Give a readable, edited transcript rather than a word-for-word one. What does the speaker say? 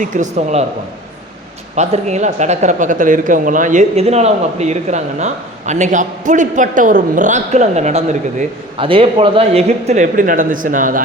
கிறிஸ்தவங்களாக இருப்பாங்க. பார்த்துருக்கீங்களா? கடற்கரை பக்கத்தில் இருக்கவங்களாம் எதனால அவங்க அப்படி இருக்கிறாங்கன்னா, அன்னைக்கு அப்படிப்பட்ட ஒரு மிராக்கிள் அங்கே நடந்திருக்குது. அதே போல தான் எகிப்தில் எப்படி நடந்துச்சுன்னா, அது.